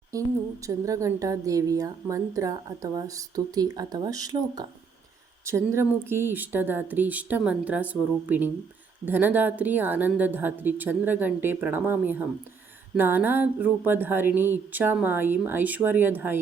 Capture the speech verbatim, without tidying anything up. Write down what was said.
ಇನ್ನು ಚಂದ್ರಘಂಟಾ ದೇವಿಯ ಮಂತ್ರ ಅಥವಾ ಸ್ತುತಿ ಅಥವಾ ಶ್ಲೋಕ. ಚಂದ್ರಮುಖಿ ಇಷ್ಟದಾತ್ರಿ ಇಷ್ಟಮಂತ್ರ ಸ್ವರೂಪಿಣಿ ಧನದಾತ್ರಿ ಆನಂದದಾತ್ರಿ ಚಂದ್ರಘಂಟೆ ಪ್ರಣಮಾಮ್ಯಹಂ. ನಾನಾ ರೂಪಧಾರಿಣಿ ಇಚ್ಛಾಮಾಯಿಂ ಐಶ್ವರ್ಯದಾಯಿನಿ.